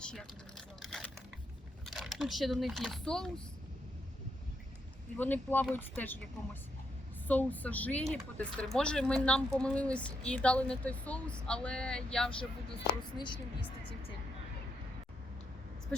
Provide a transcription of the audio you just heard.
Чи як вони називаються? Тут ще до них є соус. І вони плавають теж в якомусь соусожирі. Може, ми нам помилились і дали не той соус, але я вже буду з брусничним їсти тефтельки.